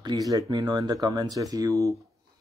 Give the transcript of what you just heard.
Please let me know in the comments if you